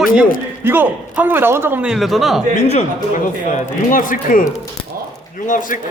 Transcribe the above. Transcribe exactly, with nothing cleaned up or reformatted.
어, 이거, 이거 한국에 나온 적 없는 일러잖아. 민준. 융합 시크. 융합 시크.